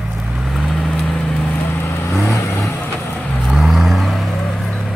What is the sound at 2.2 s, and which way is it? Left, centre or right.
Vehicle, left.